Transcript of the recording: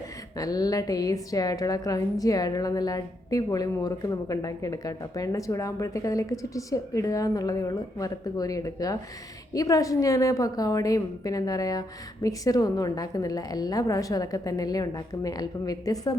നല്ല ടേസ്റ്റി ആയിട്ടുള്ള ക്രഞ്ചി ആയിട്ടുള്ള നല്ല അടിപൊളി മുറുക്ക് നമുക്ക് ഉണ്ടാക്കിയെടുക്കാം കേട്ടോ. അപ്പോൾ എണ്ണ ചൂടാകുമ്പോഴത്തേക്ക് അതിലേക്ക് ചുറ്റിച്ച് ഇടുക എന്നുള്ളതേ ഉള്ളൂ. വറുത്ത് കോരി എടുക്കുക. ഈ പ്രാവശ്യം ഞാൻ പക്കാവടയും പിന്നെ എന്താ പറയുക മിക്സറും ഒന്നും ഉണ്ടാക്കുന്നില്ല. എല്ലാ പ്രാവശ്യവും അതൊക്കെ തന്നെയല്ലേ ഉണ്ടാക്കുന്നത്. അല്പം വ്യത്യസ്തം.